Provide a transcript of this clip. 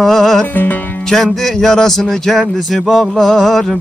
Kendi yarasını kendisi bağlar.